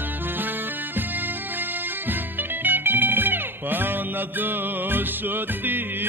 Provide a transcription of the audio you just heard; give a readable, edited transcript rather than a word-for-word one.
Πάω να δώσω τη.